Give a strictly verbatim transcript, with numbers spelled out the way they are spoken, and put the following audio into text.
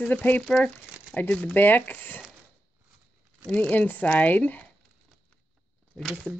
Of paper. I did the backs and the inside. They're just the